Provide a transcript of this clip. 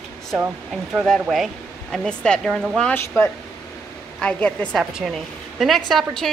So I can throw that away. I missed that during the wash, but I get this opportunity. The next opportunity.